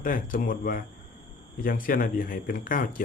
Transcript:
เด้อสมมติว่า อย่างเซียนอดีให้เป็น